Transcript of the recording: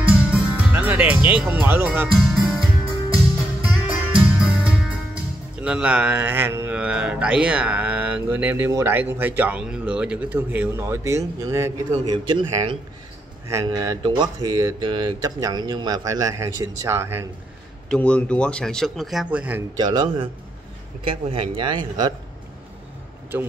Đánh nó đèn nháy không nổi luôn ha. Cho nên là hàng đẩy, người anh em đi mua đẩy cũng phải chọn lựa những cái thương hiệu nổi tiếng, những cái thương hiệu chính hãng. Hàng Trung Quốc thì chấp nhận, nhưng mà phải là hàng xịn sò, hàng Trung ương Trung Quốc sản xuất, nó khác với hàng chợ lớn hơn, nó khác với hàng nhái, hàng ếch. Chung.